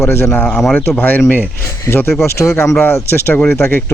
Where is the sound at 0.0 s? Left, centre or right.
Left.